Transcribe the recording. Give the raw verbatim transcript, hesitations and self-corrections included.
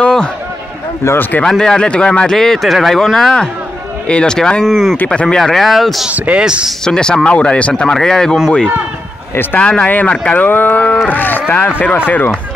Los que van de Atlético de Madrid es el Vallbona y los que van equipación Villarreal es, son de San Maura, de Santa Margarida de Montbui. Están ahí en marcador, están cero a cero.